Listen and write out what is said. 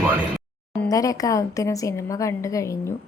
1:30 ആകുമ്പത്തേനും cinema കണ്ടു കഴിഞ്ഞു.